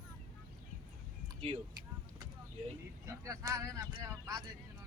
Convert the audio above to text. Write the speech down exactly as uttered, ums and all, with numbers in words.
কি?